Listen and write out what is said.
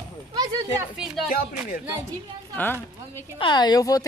Mas o desafio Quem é o primeiro? Hã? Ah, eu vou.